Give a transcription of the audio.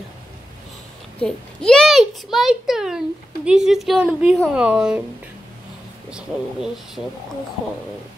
Okay. Yay! It's my turn! This is gonna be hard. It's gonna be super hard.